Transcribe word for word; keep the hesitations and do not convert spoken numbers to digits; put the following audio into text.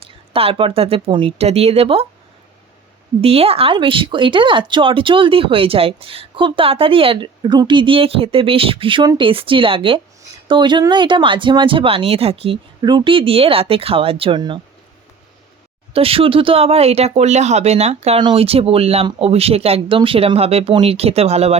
তারপর তাতে পনিরটা দিয়ে দেব। দিয়ে আর বেশি এটা না চটজলদি হয়ে যায় খুব তাড়াতাড়ি, আর রুটি দিয়ে খেতে বেশ ভীষণ টেস্টি লাগে। তো ওই জন্য এটা মাঝে মাঝে বানিয়ে থাকি রুটি দিয়ে রাতে খাওয়ার জন্য। তো শুধু তো আবার এটা করলে হবে না, কারণ ওই যে বললাম অভিষেক একদম সেরমভাবে পনির খেতে ভালোবাসে।